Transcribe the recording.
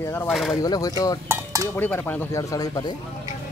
11 12 ବାଜିଗଲେ ହୁଏତ ଟିକେ ବଢ଼ିପାରେ, 5-10 ଇଆଡ଼େ ସିଆଡ଼େ ହେଇପାରେ।